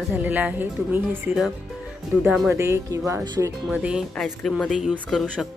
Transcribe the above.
झालेला आहे. तुम्ही हे सिरप दुधामध्ये किंवा शेकमध्ये, आईस्क्रीममध्ये यूज करू शकता.